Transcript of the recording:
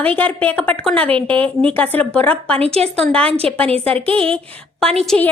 మావయ్య గారు పీక పట్టుకున్నావేంటే, నీకు అసలు బుర్ర పని చేస్తుందా అని చెప్పనేసరికి పని.